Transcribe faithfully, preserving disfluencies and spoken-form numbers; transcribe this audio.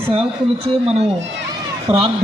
సేవకులచే మనం ప్రార్థన.